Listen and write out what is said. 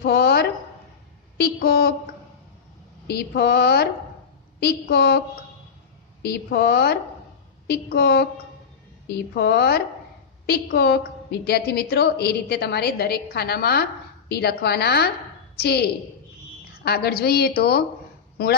For peacock, P for peacock, P for peacock, P for peacock. વિદ્યાર્થી મિત્રો, એ રીતે તમારે દરેક ખાનામાં પી લખવાના છે. આગળ જોઈએ તો મૂળા.